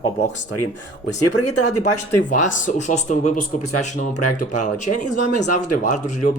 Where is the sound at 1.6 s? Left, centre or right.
Left.